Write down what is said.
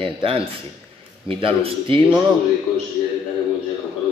Niente, anzi, mi dà lo stimolo. Scusi, consigliere Dario Mongiello, ancora.